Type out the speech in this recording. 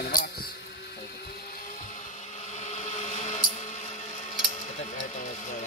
The box. Perfect.